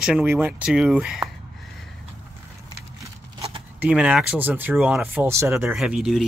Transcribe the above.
We went to Demon Axles and threw on a full set of their heavy duty.